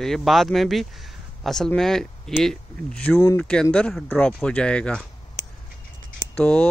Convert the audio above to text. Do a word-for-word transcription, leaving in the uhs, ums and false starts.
ये बाद में भी असल में ये जून के अंदर ड्रॉप हो जाएगा। तो।